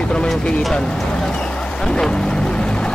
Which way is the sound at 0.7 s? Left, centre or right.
Centre.